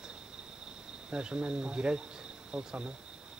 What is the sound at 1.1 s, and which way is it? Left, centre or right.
Speech, centre.